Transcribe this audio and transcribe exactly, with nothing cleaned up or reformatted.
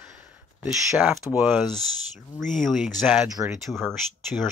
This shaft was really exaggerated to her to her.